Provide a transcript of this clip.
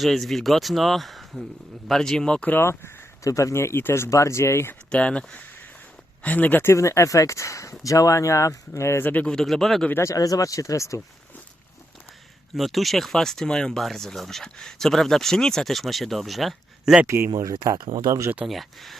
Że jest wilgotno, bardziej mokro, to pewnie i też bardziej ten negatywny efekt działania zabiegów doglebowego widać, ale zobaczcie teraz tu. No tu się chwasty mają bardzo dobrze. Co prawda pszenica też ma się dobrze. Lepiej może, tak, no dobrze to nie.